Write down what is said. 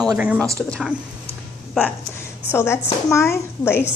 The living room most of the time. But so that's my lace.